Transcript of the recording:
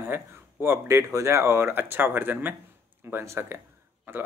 है वो अपडेट हो जाए और अच्छा वर्जन में बन सके, मतलब।